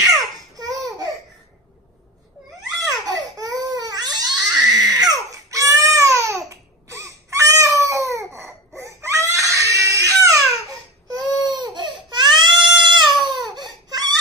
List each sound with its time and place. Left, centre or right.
0.6 s laughter: right
3.1 s crying: right
8.7 s baby cry: right
11.1 s baby cry: right